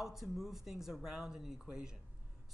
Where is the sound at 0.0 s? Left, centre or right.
Centre.